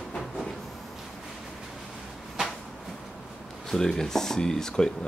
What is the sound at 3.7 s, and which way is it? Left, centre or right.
Speech, centre.